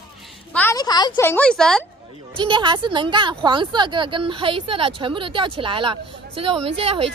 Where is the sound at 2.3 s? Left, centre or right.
Centre.